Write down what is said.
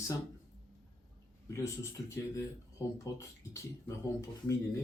Biliyorsunuz Türkiye'de HomePod 2 ve HomePod Mini'nin